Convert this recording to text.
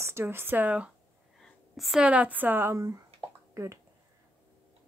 So that's good.